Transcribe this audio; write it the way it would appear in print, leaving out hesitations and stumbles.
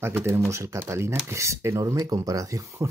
Aquí tenemos el Catalina, que es enorme en comparación con